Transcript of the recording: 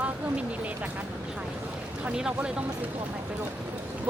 เครื่องบิน delay จากการบินไทย คราวนี้เราก็เลยต้องมาซื้อตั๋วใหม่ไปลง